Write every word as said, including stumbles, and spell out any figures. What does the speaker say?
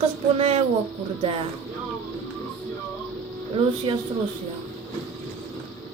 Spłonęło, kurde. Lucio Rusio.